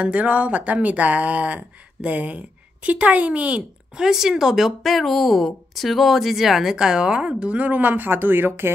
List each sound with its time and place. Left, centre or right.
0.0 s speech: right
4.0 s speech: centre; by 8.7 s right